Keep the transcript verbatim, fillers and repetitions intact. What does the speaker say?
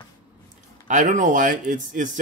I don't know why. It's it's.